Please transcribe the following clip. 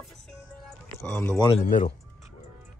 The one in the middle.